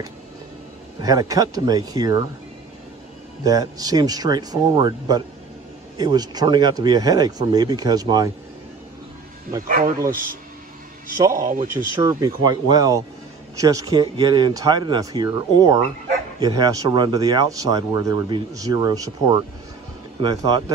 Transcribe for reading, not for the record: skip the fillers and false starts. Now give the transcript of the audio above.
I had a cut to make here that seemed straightforward, but it was turning out to be a headache for me because my cordless saw, which has served me quite well, just can't get in tight enough here, or it has to run to the outside where there would be zero support. And I thought,